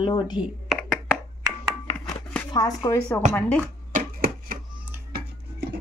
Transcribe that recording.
হালধি। ফাষ্ট কৰিছোঁ অকণমান দেই।